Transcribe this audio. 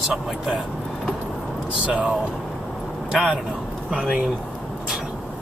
Something like that. So, I don't know. I mean,